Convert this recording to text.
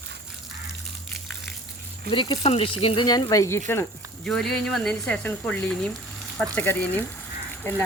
ഇവരൊക്കെ സംരക്ഷിക്കുന്നത് ഞാൻ വൈകിട്ടാണ്. ജോലി കഴിഞ്ഞ് വന്നതിന് ശേഷം കൊള്ളീനെയും പച്ചക്കറീനെയും എല്ലാം.